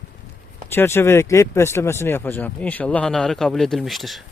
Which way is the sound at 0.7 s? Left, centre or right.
Centre.